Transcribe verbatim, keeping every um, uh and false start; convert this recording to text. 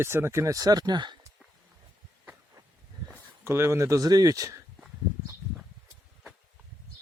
Це на кінець серпня, коли вони дозріють.